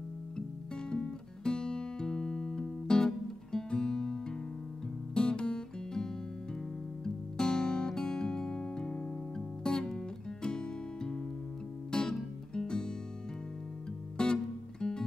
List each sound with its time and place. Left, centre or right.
0.8 s music: centre
3.5 s guitar: centre
5.1 s music: centre
7.3 s music: centre
14.1 s music: centre